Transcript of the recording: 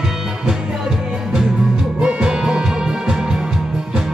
이별의 눈물.